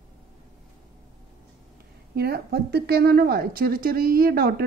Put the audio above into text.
ഇങ്ങനെ പതുക്കെ എന്ന് പറഞ്ഞാൽ ചെറിയ ചെറിയ ഡോട്ട്.